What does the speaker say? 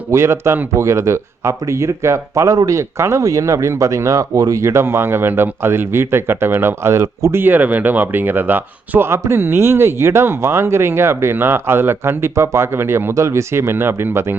உயரத்தான் போகிறது. அப்படி இருக்க பலருடைய கனவு என்ன அப்படின்னு பார்த்தீங்கன்னா, ஒரு இடம் வாங்க வேண்டும், அதில் வீட்டை கட்ட வேண்டும், அதில் குடியேற வேண்டும் அப்படிங்கிறதா. ஸோ அப்படி நீங்கள் இடம் வாங்குறீங்க அப்படின்னா அதில் கண்டிப்பாக பார்க்க வேண்டிய முதல் விஷயம் என்ன அப்படின்னு பார்த்தீங்கன்னா,